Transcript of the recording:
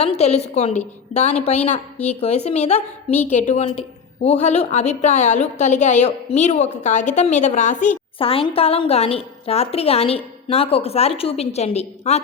తెలుసుకోండి. దానిపైన ఈ కేసు మీద మీకెటువంటి ఊహలు, అభిప్రాయాలు కలిగాయో మీరు ఒక కాగితం మీద వ్రాసి సాయంకాలం గాని రాత్రి గాని నాకు ఒకసారి చూపించండి. ఆ.